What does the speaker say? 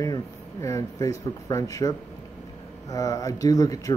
And Facebook friendship. I do look at your